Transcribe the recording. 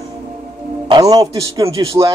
I don't know if this is going to just last.